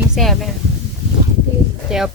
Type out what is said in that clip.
แซ่บเลย แจ่ว.